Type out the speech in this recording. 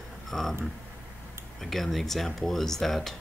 Again, the example is that